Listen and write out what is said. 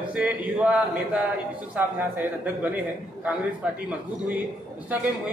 से युवा नेता यूसुफ साहब यहाँ शहर अध्यक्ष बने हैं, कांग्रेस पार्टी मजबूत हुई, मुस्तहकम हुई।